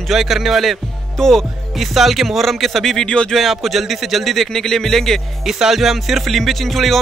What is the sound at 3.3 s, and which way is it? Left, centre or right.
Speech, centre.